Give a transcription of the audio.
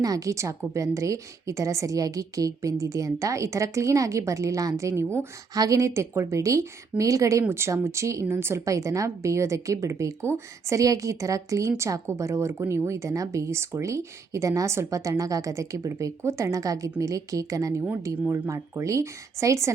ಆಗಿ ಚಾಕು ಬಂದರೆ ಈ ಥರ ಸರಿಯಾಗಿ ಕೇಕ್ ಬೆಂದಿದೆ ಅಂತ. ಈ ಥರ ಕ್ಲೀನಾಗಿ ಬರಲಿಲ್ಲ ಅಂದರೆ ನೀವು ಹಾಗೇ ತೆಕ್ಕೊಳ್ಬೇಡಿ. ಮೇಲ್ಗಡೆ ಮುಚ್ಚಳ ಮುಚ್ಚಿ ಇನ್ನೊಂದು ಸ್ವಲ್ಪ ಇದನ್ನು ಬೇಯೋದಕ್ಕೆ ಬಿಡಬೇಕು. ಸರಿಯಾಗಿ ಈ ಥರ ಕ್ಲೀನ್ ಚಾಕು ಬರೋವರೆಗೂ ನೀವು ಇದನ್ನು ಬೇಯಿಸ್ಕೊಳ್ಳಿ. ಇದನ್ನು ಸ್ವಲ್ಪ ತಣ್ಣಗಾಗೋದಕ್ಕೆ ಬಿಡಬೇಕು. ತಣ್ಣಗಾಗಿದ ಮೇಲೆ ಕೇಕನ್ನು ನೀವು ಡಿಮೋಲ್ಡ್ ಮಾಡ್ಕೊಳ್ಳಿ. ಸೈಡ್ಸ್.